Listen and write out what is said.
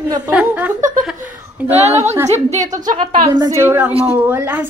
Na to. Hindi Wala namang jeep dito tsaka Hindi naman taxi. siguro ako mawawala.